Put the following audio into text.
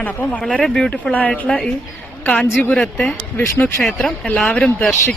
അപ്പം വളരെ ബ്യൂട്ടിഫുൾ ആയിട്ടുള്ള ഈ കാഞ്ചീപുരത്തെ വിഷ്ണു ക്ഷേത്രം എല്ലാവരും ദർശിക്കും.